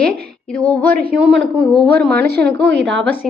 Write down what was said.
இது ஒவ்வொரு ஹியூமனுக்கும் ஒவ்வொரு மனுஷனுக்கும் இது அவசியம்.